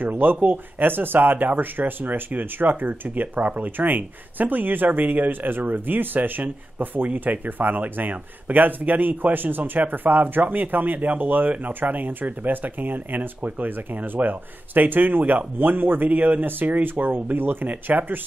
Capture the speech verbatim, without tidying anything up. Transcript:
Your local S S I Diver Stress and Rescue instructor to get properly trained. Simply use our videos as a review session before you take your final exam. But guys, if you got any questions on chapter five, drop me a comment down below and I'll try to answer it the best I can and as quickly as I can as well. Stay tuned. We got one more video in this series where we'll be looking at chapter